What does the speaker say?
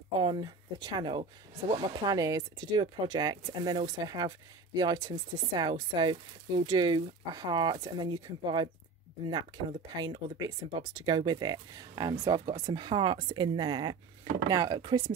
on the channel. So what my plan is to do a project and then also have the items to sell. So we'll do a heart and then you can buy the napkin or the paint or the bits and bobs to go with it. So I've got some hearts in there. Now at Christmas